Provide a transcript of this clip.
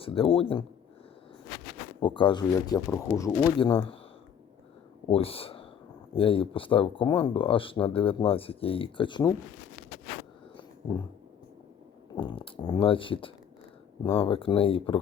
Іде Одін. Покажу, як я проходжу Одіна. Ось я її поставив команду, аж на 19 я її качнув. Значить, навик в неї про.